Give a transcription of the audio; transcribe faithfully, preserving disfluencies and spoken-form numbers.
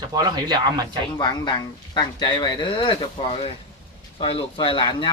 เจ้าพ่อเราให้อยู่แล้วอำมั่นใจ สมหวังดังตั้งใจไว้เด้อเจ้าพ่อเอ้ย ซอยลูกซอยหลานยาม